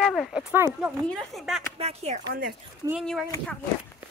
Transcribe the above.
It's fine. No, Nina, sit back here on this. Me and you are gonna count here.